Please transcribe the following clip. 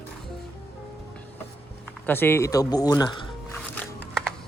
Kasi ito buo na.